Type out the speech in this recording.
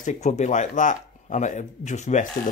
It could be like that, and it just rest at the